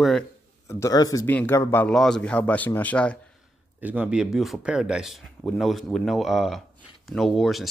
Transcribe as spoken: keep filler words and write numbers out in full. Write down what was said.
Where the earth is being governed by the laws of Yahweh Hashem Yahushai, it's going to be a beautiful paradise with no with no uh no wars and.